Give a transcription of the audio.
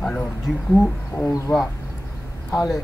Alors du coup, on va aller.